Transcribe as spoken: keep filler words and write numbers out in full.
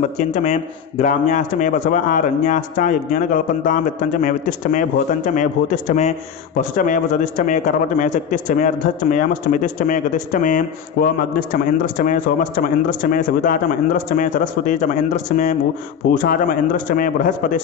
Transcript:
మత్యంచ మే గ్రామ్యాశ్చ మే వసవ ఆరణ్యాశ్చ యజ్ఞేన కల్పంతాం విత్తంచ మే విత్తిశ్చ మే భూతంచ మే భూతిశ్చ మే వసుచ మే వసదిశ్చ మే కర్మ చ మే శక్తిశ్చ మే అర్ధశ్చ మే యమశ్చ మితిశ్చ మే గతిశ్చ మే. ఓం అగ్నిశ్చ మ ఇంద్రశ్చ మే సోమశ్చ మ ఇంద్రశ్చ మే సవితా చ మ ఇంద్రశ్చ మే సరస్వతీ చ మ ఇంద్రశ్చ మే పూషా చ మ ఇంద్రశ్చ మే బృహస్పతి.